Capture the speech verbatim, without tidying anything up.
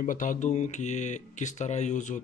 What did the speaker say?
मैं बता दूं कि ये किस तरह यूज़ होता।